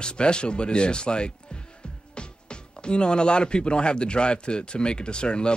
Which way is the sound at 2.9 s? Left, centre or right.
Left.